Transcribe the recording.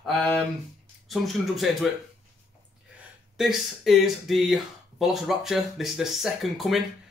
So I'm just going to jump straight into it. This is the Velocirapture. This is the second coming.